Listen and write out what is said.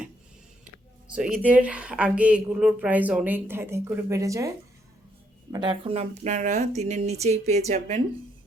So ঈদের আগে এগুলোর প্রাইস অনেক ধাই ধাই করে বেড়ে যায়, বাট এখন আপনারা 3-এর নিচেই পেয়ে যাবেন।